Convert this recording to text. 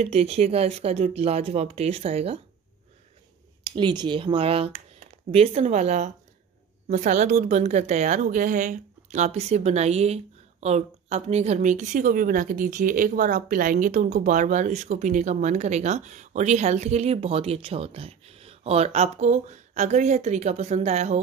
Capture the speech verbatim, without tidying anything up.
देखिएगा इसका जो लाजवाब टेस्ट आएगा। लीजिए, हमारा बेसन वाला मसाला दूध बनकर तैयार हो गया है। आप इसे बनाइए और अपने घर में किसी को भी बना के दीजिए। एक बार आप पिलाएंगे तो उनको बार बार इसको पीने का मन करेगा और ये हेल्थ के लिए बहुत ही अच्छा होता है। और आपको अगर यह तरीका पसंद आया हो।